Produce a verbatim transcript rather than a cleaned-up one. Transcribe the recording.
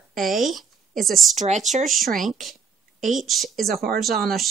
A is a stretch or shrink, H is a horizontal